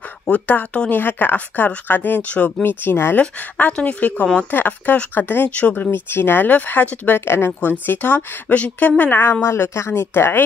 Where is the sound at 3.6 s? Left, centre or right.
Left.